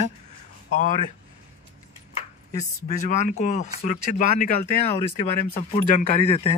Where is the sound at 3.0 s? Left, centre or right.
Left.